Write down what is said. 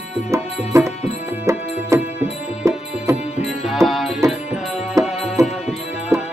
Vinayaka.